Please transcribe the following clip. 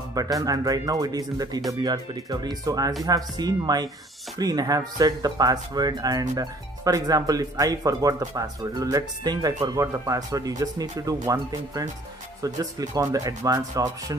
Button, and right now it is in the TWRP recovery. So as you have seen my screen, I have set the password, and for example, if I forgot the password, let's think I forgot the password, you just need to do one thing, friends. So just click on the advanced option.